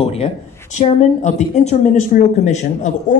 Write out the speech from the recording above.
Cambodia, Chairman of the Interministerial Commission of